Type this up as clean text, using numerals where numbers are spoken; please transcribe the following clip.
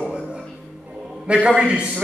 Neka vidi sve.